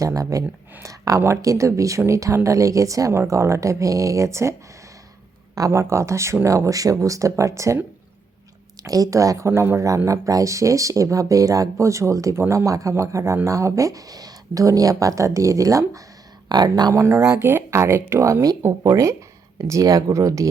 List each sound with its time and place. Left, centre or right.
0.0 s speech: right
5.5 s speech: right
8.9 s speech: right
16.5 s speech: right
16.9 s speech: right